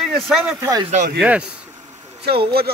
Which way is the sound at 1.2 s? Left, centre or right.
Centre.